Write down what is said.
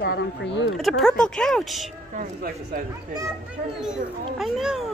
For you. It's a purple couch. This is like the size of the table. I know.